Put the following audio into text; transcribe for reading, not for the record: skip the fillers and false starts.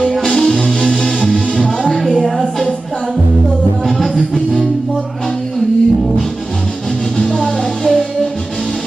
¿Para qué haces tanto drama sin motivo? ¿Para qué?